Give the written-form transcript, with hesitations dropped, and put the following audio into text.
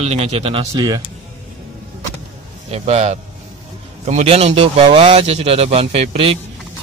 Dengan jahitan asli ya. Hebat. Kemudian untuk bawah dia sudah ada bahan fabric.